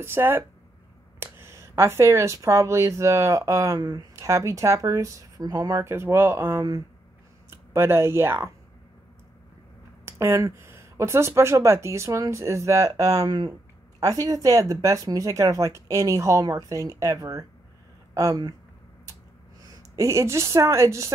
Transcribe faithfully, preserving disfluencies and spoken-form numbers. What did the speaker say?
Set. My favorite is probably the um, Happy Tappers from Hallmark as well. Um, but uh, yeah. And what's so special about these ones is that um, I think that they have the best music out of like any Hallmark thing ever. Um, it, it just sound it just.